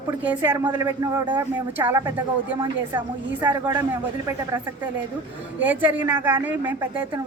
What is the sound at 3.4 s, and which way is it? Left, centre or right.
A man's voice, centre.